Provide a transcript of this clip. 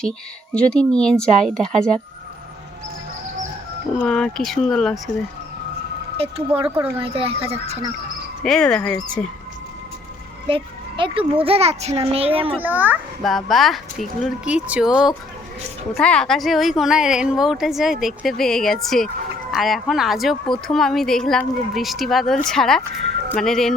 যদি নিয়ে যাই, দেখা যাক। মা, কি সুন্দর লাগছে দেখ। একটু বড় করো, নয়তো দেখা যাচ্ছে না। এই তো দেখা যাচ্ছে। দেখ, একটু বোঝা যাচ্ছে না মেঘের মতো। বাবা, পিকলুর কি চোখ! কোথায় আকাশে ওই কোনায় রেনবো উঠেছে, দেখতে পেয়ে গেছে। আর এখন আজও প্রথম আমি দেখলাম যে বৃষ্টি বাদল ছাড়া মানে।